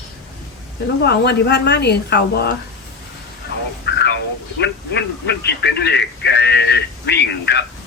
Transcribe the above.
เดี๋ยวต้องบอกงวดที่ผ่านมานี่เขาบ่ เขามันสิเป็นเลขไอ้วิ่งครับ